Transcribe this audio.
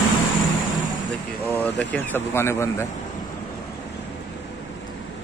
देखिए, और देखिए सब दुकानें बंद हैं।